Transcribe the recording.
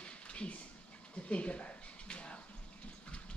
Piece to think about. Yeah.